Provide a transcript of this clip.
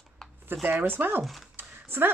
for there as well. So